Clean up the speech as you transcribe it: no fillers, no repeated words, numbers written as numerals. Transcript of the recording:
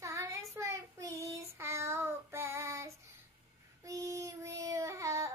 Thomas, please help us. We will help.